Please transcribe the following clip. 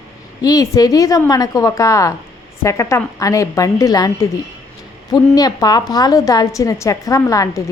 ఈ శరీరం మనకు ఒక శకటం అనే బండి లాంటిది, పుణ్య పాపాలు దాల్చిన చక్రం లాంటిది.